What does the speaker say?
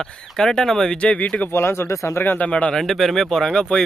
கரெக்டாக நம்ம விஜய் வீட்டுக்கு போகலான்னு சொல்லிட்டு சந்திரகாந்தா மேடம் ரெண்டு பேருமே போகிறாங்க. போய்